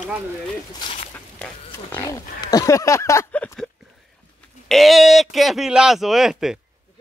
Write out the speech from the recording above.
¡Qué filazo este!